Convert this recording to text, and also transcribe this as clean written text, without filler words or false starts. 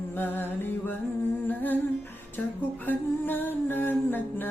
มาในวันนั้น จากผูกพันนานนานหนักหนา